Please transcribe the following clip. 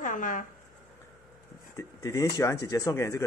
吗？弟弟，你喜欢姐姐送给你这个？